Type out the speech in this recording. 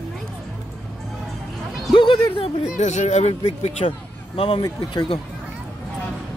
Go, go there, there. I will make picture. Mama make picture, go.